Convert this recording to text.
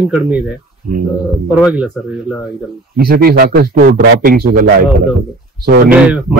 ಕಡಿಮೆ ಇದೆ, ಪರವಾಗಿಲ್ಲ ಸರ್ ಎಲ್ಲ ಇದ್ರಲ್ಲಿ. ಈ ಸತಿ ಸಾಕಷ್ಟು ಡ್ರಾಪಿಂಗ್ಸ್ ಇದೆಲ್ಲ ಆಯ್ತಲ್ಲ. ಹೌದೌದು. ಸೊ ಅಂದ್ರೆ.